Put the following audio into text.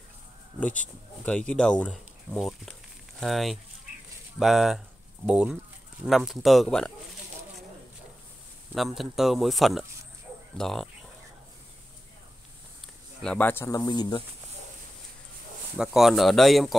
Đôi cấy cái đầu này, 1 2 3 4 5 thân tơ các bạn ạ. 5 thân tơ mỗi phần ạ. Đó là 350.000 thôi. Và còn ở đây em có.